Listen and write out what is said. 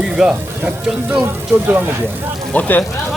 고기가 그냥 쫀득쫀득한 거 좋아해. 어때?